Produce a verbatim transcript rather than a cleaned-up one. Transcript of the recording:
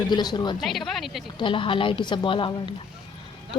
गर्दीला सुरुवात झाली. त्याला हा लाईटीचा बॉल आवडला. तो.